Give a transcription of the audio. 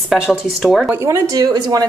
Specialty store. What you want to do is you want to